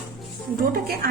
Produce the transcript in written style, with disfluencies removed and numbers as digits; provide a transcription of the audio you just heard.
ডোটাকে।